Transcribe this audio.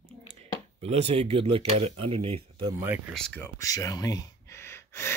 But let's take a good look at it underneath the microscope, shall we?